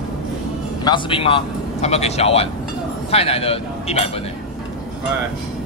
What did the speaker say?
你们要吃冰吗？他们要给小碗，泰奶的100分呢。哎。